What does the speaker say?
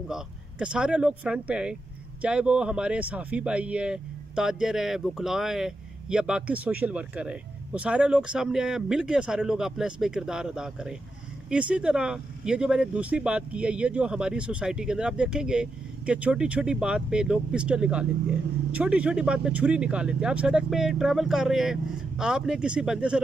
कि सारे लोग फ्रंट पे आएँ, चाहे वो हमारे सहाफ़ी भाई हैं, ताजर हैं, वकला हैं या बाकी सोशल वर्कर हैं, वो सारे लोग सामने आए, मिल के सारे लोग अपना इसमें किरदार अदा करें। इसी तरह ये जो मैंने दूसरी बात की है, ये जो हमारी सोसाइटी के अंदर आप देखेंगे कि छोटी छोटी बात पे लोग पिस्टल निकाल लेते हैं, छोटी छोटी बात पे छुरी निकाल लेते हैं। आप सड़क पे ट्रैवल कर रहे हैं, आपने किसी बंदे से।